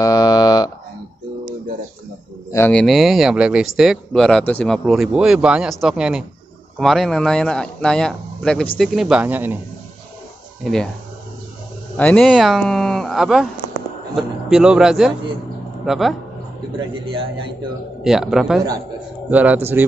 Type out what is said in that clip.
Yang itu 250. Yang ini yang black lipstick 250.000. Wih, banyak stoknya nih. Kemarin yang nanya black lipstick ini banyak ini. Ini dia. Nah, ini yang apa? Pilo Brazil? Berapa? Di Brasilia yang itu. Ya, berapa? 200.000.